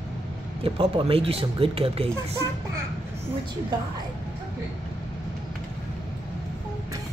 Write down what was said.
Yeah, Papa made you some good cupcakes. What you got? Cupcake.